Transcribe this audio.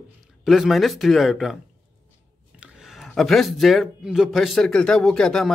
plus minus 3 iota। अब friends Z जो first circle था वो क्या था?